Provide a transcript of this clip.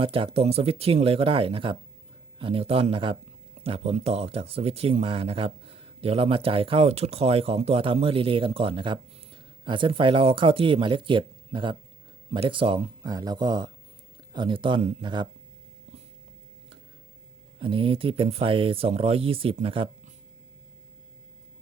มาจากตรง switching เลยก็ได้นะครับ neutral นะครับผมต่อออกจาก switching มานะครับ เดี๋ยวเรามาจ่ายเข้าชุดคอยของตัว timer relay กันก่อนนะครับ เส้นไฟเราเอาเข้าที่หมายเลข7นะครับ หมายเลข2เราก็ เอา neutral นะครับ อันนี้ที่เป็นไฟ 220 นะครับ